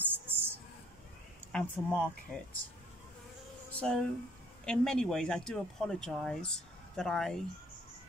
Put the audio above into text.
And for market. So in many ways, I do apologise that I